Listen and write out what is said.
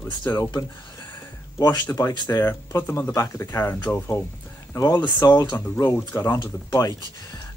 It was still open. Washed the bikes there, put them on the back of the car and drove home. Now all the salt on the roads got onto the bike.